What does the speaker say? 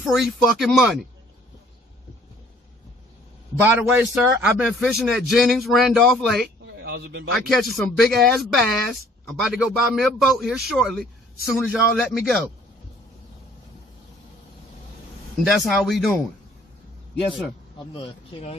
Free fucking money. By the way, sir, I've been fishing at Jennings Randolph Lake. Okay, how's it been biting? I catching some big ass bass. I'm about to go buy me a boat here shortly, soon as y'all let me go. And that's how we doing. Yes, sir. I'm the K9.